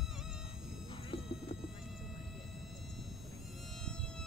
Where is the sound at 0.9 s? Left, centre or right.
Left.